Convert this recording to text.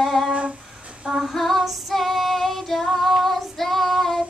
Oh, say does that